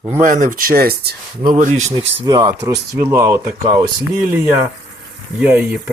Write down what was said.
В мене в честь новорічних свят розцвіла отака ось лілія. Я її